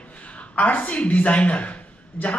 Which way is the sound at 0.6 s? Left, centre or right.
Left.